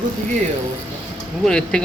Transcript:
থেকে এই অবস্থা। এর থেকে।